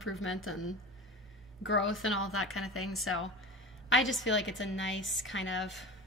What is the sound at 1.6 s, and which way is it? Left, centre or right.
A woman's voice, left.